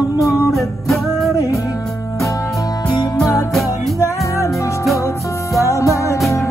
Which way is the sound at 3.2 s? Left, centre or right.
Left.